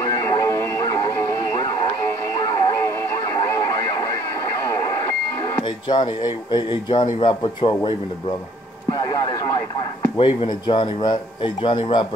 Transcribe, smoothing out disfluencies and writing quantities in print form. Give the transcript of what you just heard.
Rolling, rolling, rolling, rolling, rolling. I got right go. Hey Johnny, hey Johnny Rap Patrol, waving the brother. I got his mic. Waving at Johnny Rap. Hey Johnny Rap.